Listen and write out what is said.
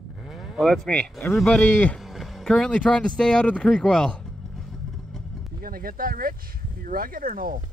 Well, that's me. Everybody currently trying to stay out of the creek well. You gonna get that, Rich? You rugged or no?